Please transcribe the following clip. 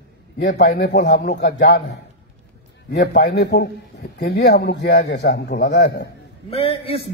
ये पाइनएप्पल हम लोग का जान है, ये पाइनएप्पल के लिए हम लोग जिया जैसा हमको लगा है। मैं इस